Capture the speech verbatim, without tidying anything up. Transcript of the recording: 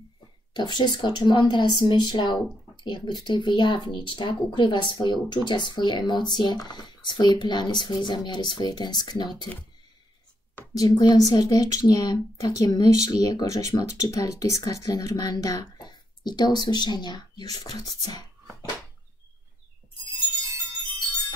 To wszystko, o czym on teraz myślał, jakby tutaj wyjawnić, tak? Ukrywa swoje uczucia, swoje emocje, swoje plany, swoje zamiary, swoje tęsknoty. Dziękuję serdecznie. Takie myśli jego żeśmy odczytali tutaj z kart Lenormanda. I do usłyszenia już wkrótce.